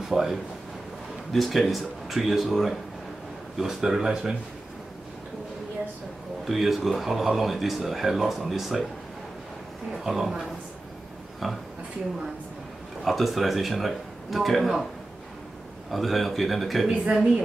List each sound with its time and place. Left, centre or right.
0.0 s speech: centre
6.4 s speech: centre
9.9 s speech: centre
13.0 s speech: centre
15.9 s speech: centre
16.8 s speech: centre